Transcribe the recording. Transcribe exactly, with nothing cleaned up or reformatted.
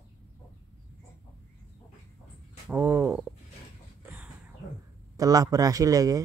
Oh, telah berhasil ya guys.